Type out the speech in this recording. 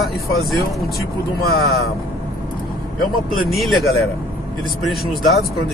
E fazer um tipo de uma... É uma planilha, galera. Eles preenchem os dados para onde